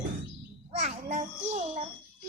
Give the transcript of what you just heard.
ไหวน้องกิ้งน้อง